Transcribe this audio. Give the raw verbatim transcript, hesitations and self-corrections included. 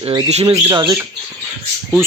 E, dişimiz birazcık.